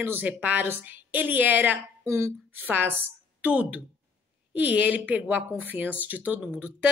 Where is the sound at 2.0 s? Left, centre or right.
Right.